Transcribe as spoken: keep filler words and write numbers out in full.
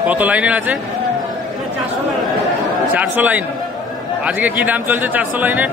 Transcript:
কত লাইনের আছে? চারশো লাইন। আজকে কি দাম চলছে চারশো লাইনের?